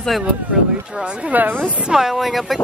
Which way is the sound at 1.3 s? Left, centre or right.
Right.